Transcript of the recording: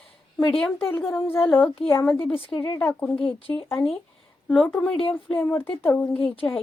Medium तेल गरम झालं की यामध्ये बिस्किटे टाकून घ्यायची आणि low to medium फ्लेमवरती तळून घ्यायची आहे.